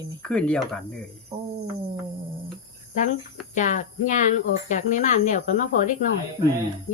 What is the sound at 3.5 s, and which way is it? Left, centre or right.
Speech, left.